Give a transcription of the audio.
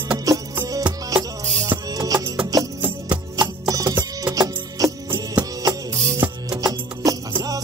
Can take my joy away. Yeah. I just